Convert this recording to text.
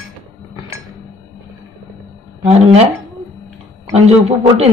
பாருங்க, கொஞ்சம் உப்பு போட்டு.